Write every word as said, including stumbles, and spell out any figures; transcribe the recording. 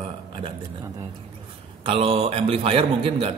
Ada antena. Antena. Kalau amplifier mungkin nggak.